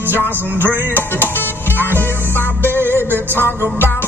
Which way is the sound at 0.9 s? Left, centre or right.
Left.